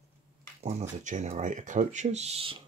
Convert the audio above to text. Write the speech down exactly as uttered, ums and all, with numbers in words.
One of the generator coaches.